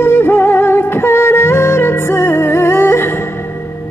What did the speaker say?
は必ず。